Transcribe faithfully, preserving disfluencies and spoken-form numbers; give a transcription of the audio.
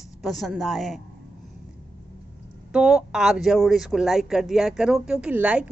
पसंद आए तो आप ज़रूर इसको लाइक कर दिया करो, क्योंकि लाइक।